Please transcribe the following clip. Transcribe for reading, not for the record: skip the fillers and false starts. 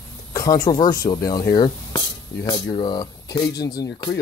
Controversial down here. You have your Cajuns and your Creoles.